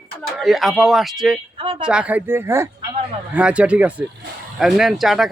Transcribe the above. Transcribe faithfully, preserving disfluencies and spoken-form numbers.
এই আপাও আসছে চা খাইতে। হ্যাঁ হ্যাঁ, আচ্ছা ঠিক আছে, আর নেন চাটা।